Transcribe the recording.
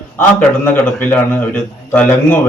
ആ കിടന്ന കിടപ്പിലാണ് അവർ തലങ്ങു.